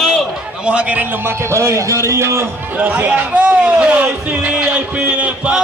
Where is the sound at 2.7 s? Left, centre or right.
Right.